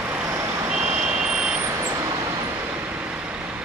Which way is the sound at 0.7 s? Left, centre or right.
Centre.